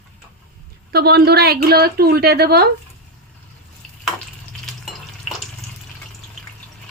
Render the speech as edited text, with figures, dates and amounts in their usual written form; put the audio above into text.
তো বন্ধুরা, এগুলো একটু উল্টে দেব।